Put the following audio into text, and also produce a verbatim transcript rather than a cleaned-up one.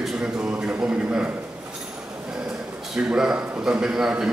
Το, την επόμενη μέρα. Ε, σίγουρα όταν μπαίνει ένα καινούριο